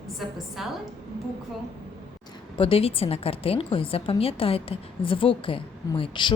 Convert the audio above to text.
Записали букву. Подивіться на картинку і запам'ятайте, звуки ми чуємо.